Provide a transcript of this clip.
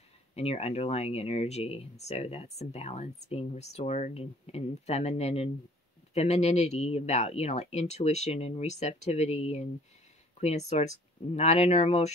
and your underlying energy. And so that's some balance being restored, and feminine and femininity about, you know, like intuition and receptivity, and Queen of Swords, not in her emotional.